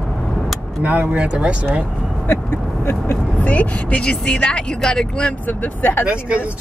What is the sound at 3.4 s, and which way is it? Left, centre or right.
Speech, left.